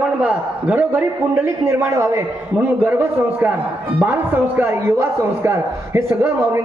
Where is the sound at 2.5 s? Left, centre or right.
Centre.